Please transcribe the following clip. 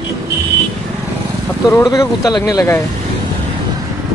अब तो रोड पे का कुत्ता लगने लगा है।